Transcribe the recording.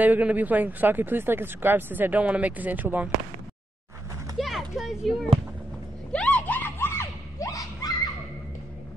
Today we're going to be playing soccer. Please like and subscribe since I don't want to make this intro long. Yeah, because you were... Get it, get it, get it! Get it!